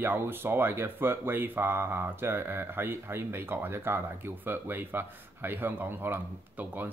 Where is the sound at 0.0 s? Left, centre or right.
Right.